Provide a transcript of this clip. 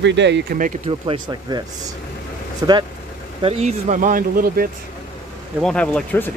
Every day you can make it to a place like this. So that eases my mind a little bit. It won't have electricity.